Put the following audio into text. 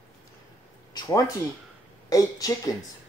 28 chickens.